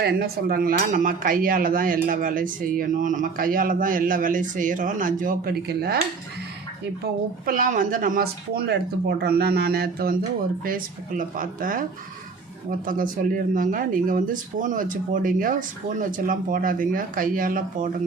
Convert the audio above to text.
என்ன சொல்கிறாங்களா, நம்ம கையால் தான் எல்லா வேலையும் செய்யணும், நம்ம கையால் தான் எல்லா வேலையும் செய்கிறோம். நான் ஜோக் அடிக்கலை. இப்போ உப்புலாம் வந்து நம்ம ஸ்பூனில் எடுத்து போடுறோம்ல. நான் நேற்று வந்து ஒரு ஃபேஸ்புக்கில் பார்த்தேன், ஒருத்தவங்க சொல்லியிருந்தாங்க, நீங்கள் வந்து ஸ்பூன் வச்சு போடுங்க, ஸ்பூன் வச்செல்லாம் போடாதீங்க, கையால் போடுங்க.